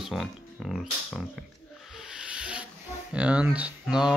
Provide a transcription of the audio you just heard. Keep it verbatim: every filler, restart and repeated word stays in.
One or something. And now.